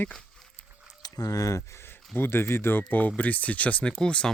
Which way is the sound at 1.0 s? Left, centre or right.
Left.